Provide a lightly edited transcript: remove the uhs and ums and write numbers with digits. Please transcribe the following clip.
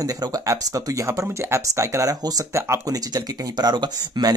देख रहा होगा ऐप्स का, तो यहाँ पर मुझे ऐप्स का आइकन आ रहा है। हो सकता है आपको नीचे चल के कहीं पर आ रहा होगा, मैंने।